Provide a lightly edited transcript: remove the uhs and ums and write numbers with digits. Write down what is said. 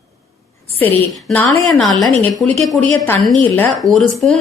சரி, நாளைய நாள்ல நீங்க குளிக்கக்கூடிய தண்ணீர்ல ஒரு ஸ்பூன்